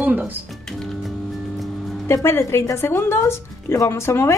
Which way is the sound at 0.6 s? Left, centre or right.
Centre.